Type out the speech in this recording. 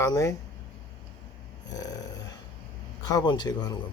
안에 카본 제거하는 겁니다.